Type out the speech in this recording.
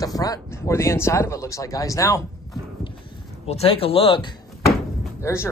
The front or the inside of it looks like, guys. Now, we'll take a look. There's your